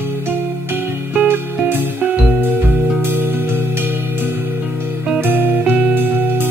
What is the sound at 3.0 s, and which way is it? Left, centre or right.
Music, right.